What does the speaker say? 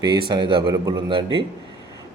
Space అనేది available ఉందండి.